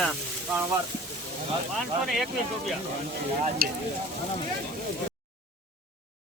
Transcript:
ત્રણ વાર. 521 રૂપિયા.